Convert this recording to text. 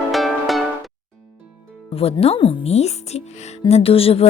В одному місті, не дуже.